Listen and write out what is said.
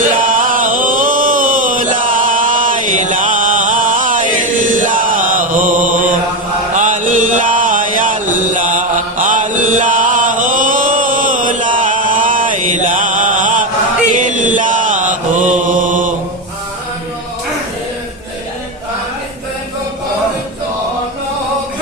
আল্লাহ লা ইলাহা ইল্লাহু, আল্লাহ আল্লাহ আল্লাহ লা ইলাহা ইল্লাহু।